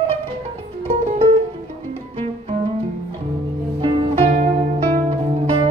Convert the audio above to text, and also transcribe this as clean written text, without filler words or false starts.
(no speech)